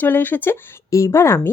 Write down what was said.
চলে এসেছে। এইবার আমি